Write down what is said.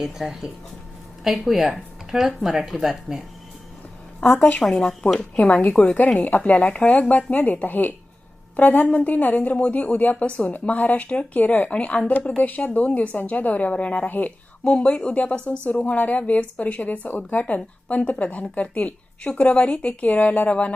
येत आहे. ऐकूया ठळक मराठी बातम्या. आकाशवाणी नागपूर, हेमांगी कुलकर्णी आपल्याला ठळक बातम्या देत आहे. प्रधानमंत्री नरेंद्र मोदी उद्यापासून महाराष्ट्र, केरळ आणि आंध्र प्रदेशच्या 2 दिवसांच्या दौऱ्यावर येणार आहे. मुंबईत उद्यापासून सुरू होणाऱ्या वेव्ज परिषदेचं उद्घाटन पंतप्रधान करतील. शुक्रवारी ते केरळला रवाना.